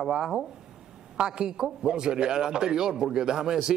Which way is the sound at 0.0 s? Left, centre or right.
Centre.